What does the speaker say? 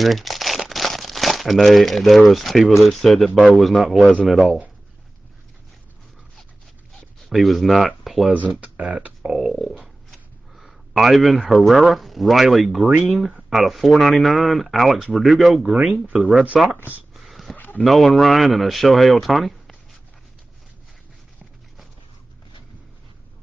And there was people that said that Bo was not pleasant at all. He was not pleasant at all. Ivan Herrera, Riley Green out of 499. Alex Verdugo, green for the Red Sox. Nolan Ryan and a Shohei Ohtani.